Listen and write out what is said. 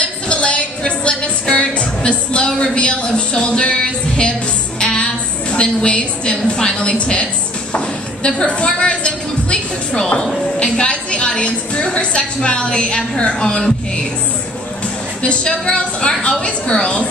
Glimpse of a leg through a slit in a skirt, the slow reveal of shoulders, hips, ass, then waist, and finally tits. The performer is in complete control and guides the audience through her sexuality at her own pace. The showgirls aren't always girls.